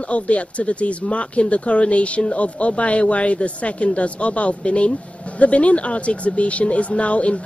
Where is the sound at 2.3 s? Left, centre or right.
Left.